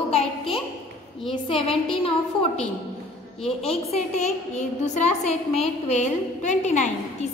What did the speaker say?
Kite के ये 17 और 14, ये एक सेट है। ये दूसरा सेट में 12, 29।